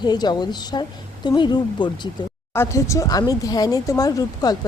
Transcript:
হে জগদীশ্বর, তুমি রূপ বর্জিত, অথচ আমি ধ্যানে তোমার রূপ কল্পনা।